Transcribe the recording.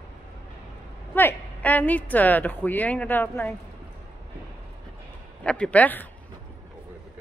Nee, en niet de goede inderdaad, nee. Heb je pech.